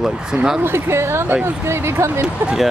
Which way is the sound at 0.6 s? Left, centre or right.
Right.